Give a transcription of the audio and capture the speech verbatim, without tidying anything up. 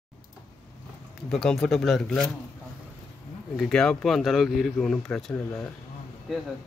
இப்போ கம்ஃபர்டபுளாக இருக்குல்ல? இங்கே கேப்பும் அந்த அளவுக்கு இருக்குது, ஒன்றும் பிரச்சனை இல்லை. Yes sir.